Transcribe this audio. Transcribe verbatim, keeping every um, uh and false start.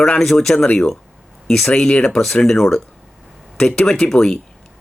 ആരോടാണ് ചോദിച്ചതെന്നറിയോ? ഇസ്രയേലിയുടെ പ്രസിഡന്റിനോട്. തെറ്റുപറ്റിപ്പോയി.